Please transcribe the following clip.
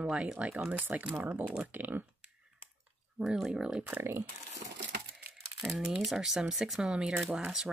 White, like almost like marble looking. Really, really pretty. And these are some 6mm glass.